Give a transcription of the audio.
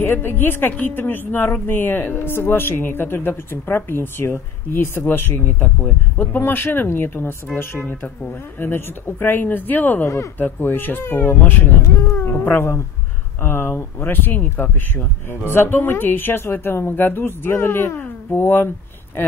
Это есть какие-то международные соглашения, которые, допустим, про пенсию есть соглашение такое. Вот по машинам нет у нас соглашения такого. Значит, Украина сделала вот такое сейчас по машинам, по правам, а в России никак еще. Ну да. Зато мы тебе сейчас в этом году сделали по